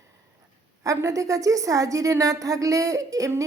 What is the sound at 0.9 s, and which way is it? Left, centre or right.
A woman's voice, right.